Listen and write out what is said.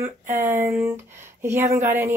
And if you haven't got any